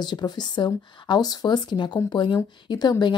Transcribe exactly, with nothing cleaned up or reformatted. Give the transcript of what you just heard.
De profissão, aos fãs que me acompanham e também.